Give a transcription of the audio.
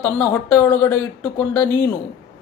ತನ್ನ ಹೊಟ್ಟೆಯೊಳಗಡೆ ಇಟ್ಟುಕೊಂಡ ನೀನು.